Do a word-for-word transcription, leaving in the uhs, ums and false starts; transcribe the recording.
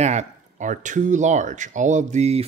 That are too large. All of the